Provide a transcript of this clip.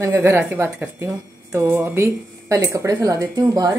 मैंने कहा घर आके बात करती हूँ। तो अभी पहले कपड़े फैला देती हूँ बाहर।